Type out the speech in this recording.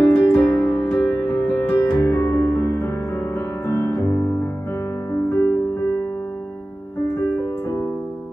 (no speech)